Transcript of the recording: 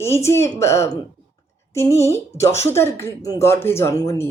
এই যে তিনি যশোদার গর্ভে জন্ম নিয়ে।